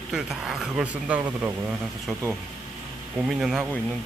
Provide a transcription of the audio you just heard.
다 그걸 쓴다 그러더라고요. 그래서 저도 고민은 하고 있는데.